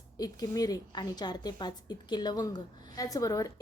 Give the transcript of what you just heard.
इतके मिरे आणि 4 ते 5 इतके लवंग, त्याचबरोबर.